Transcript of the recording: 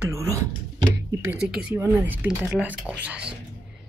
Cloro. Y pensé que se iban a despintar las cosas.